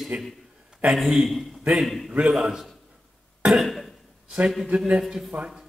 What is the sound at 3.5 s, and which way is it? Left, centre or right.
Cough, centre.